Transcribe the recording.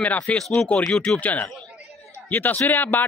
मेरा फेसबुक और YouTube channel. ये तस्वीरें आप।